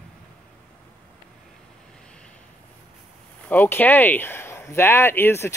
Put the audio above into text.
Okay, that is the